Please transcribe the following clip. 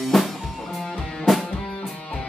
(no speech)